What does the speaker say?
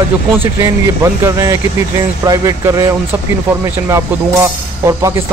जो कौन सी ट्रेन ये बंद कर रहे हैं, कितनी ट्रेन प्राइवेट कर रहे हैं, उन सब की इन्फॉर्मेशन मैं आपको दूंगा। और पाकिस्तान।